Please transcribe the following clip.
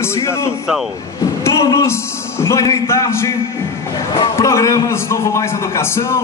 Ensino, turnos manhã e tarde, programas Novo Mais Educação.